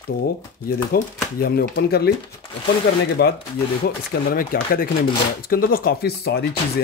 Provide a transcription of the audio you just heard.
तो ये देखो, ये हमने ओपन कर ली। ओपन करने के बाद ये देखो इसके अंदर में क्या क्या देखने मिल रहा है। इसके अंदर तो काफ़ी सारी चीज़ें।